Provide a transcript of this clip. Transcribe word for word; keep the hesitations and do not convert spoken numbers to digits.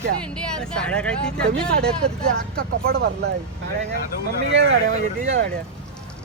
साड्या काय तिच्या? कमी साड्या आहेत का तिथे? अख्खा कपाट भरलाय. मम्मीच्या साड्या म्हणजे तिच्या साड्या.